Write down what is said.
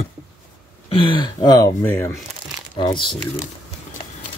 Oh, man. I'll sleeve it.